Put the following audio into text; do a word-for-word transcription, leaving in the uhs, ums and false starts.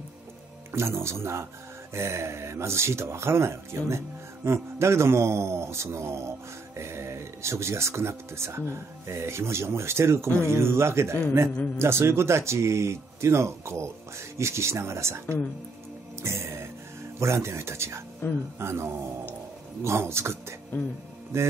あのそんな、えー、貧しいとはわからないわけよね。うん、だけどもその、えー、食事が少なくてさ、うん、えー、ひもじい思いをしてる子もいるわけだよね。だからそういう子たちっていうのをこう意識しながらさ、うん、えー、ボランティアの人たちが、うん、あのー、ご飯を作って、うん、で。